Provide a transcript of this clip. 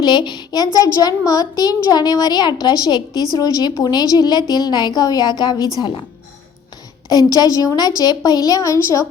फुले यांचा जन्म 3 जानेवारी 1831 रोजी पुणे जिल्ह्यातील नायगाव या गावी झाला. त्यांच्या जीवनाचे पहिले अंश.